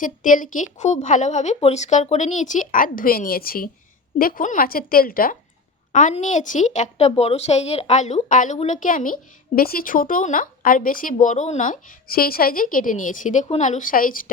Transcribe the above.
তেলকে খুব ভালোভাবে পরিষ্কার করে নিয়েছি আর ধুয়ে নিয়েছি। দেখুন মাছের তেলটা। আর নিয়েছি একটা বড় সাইজের আলু। আলুগুলোকে আমি বেশি ছোটও না আর বেশি বড়ও নয়, সেই সাইজে কেটে নিয়েছি। দেখুন আলুর সাইজটা।